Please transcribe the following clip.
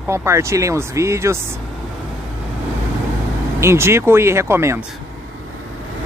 Compartilhem os vídeos. Indico e recomendo.